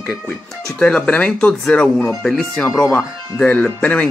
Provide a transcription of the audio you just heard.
Anche qui. Cittadella Benevento 0-1, bellissima prova del Benevento.